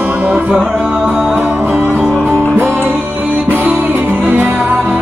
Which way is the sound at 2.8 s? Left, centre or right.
Right.